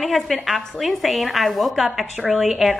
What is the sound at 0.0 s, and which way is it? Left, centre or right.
A woman's voice, centre.